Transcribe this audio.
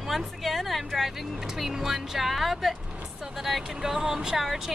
Once again, I'm driving between one job so that I can go home, shower, change.